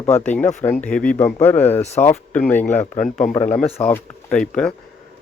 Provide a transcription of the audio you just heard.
பார்த்தீங்கன்னா front heavy bumper, சாஃப்ட்டுன்னு வைங்களேன். Front bumper எல்லாமே சாஃப்ட் டைப்பு.